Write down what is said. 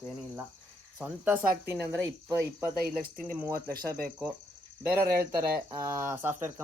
ಏನಿಲ್ಲ. ಸ್ವಂತ ಸಾಕ್ತೀನಿ ಅಂದರೆ 25 ಲಕ್ಷದಿಂದ 30 ಲಕ್ಷ ಬೇಕು. ಬೇರೆಯವ್ರು ಹೇಳ್ತಾರೆ ಸಾಫ್ಟ್ವೇರ್.